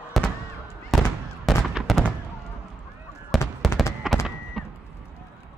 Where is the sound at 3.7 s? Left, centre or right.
Left.